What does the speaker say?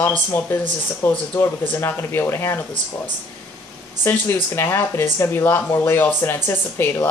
Lot of small businesses to close the door because they're not going to be able to handle this cost. Essentially, what's going to happen is going to be a lot more layoffs than anticipated. A lot